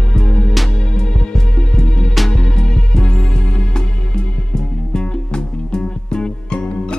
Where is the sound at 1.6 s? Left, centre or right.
Centre.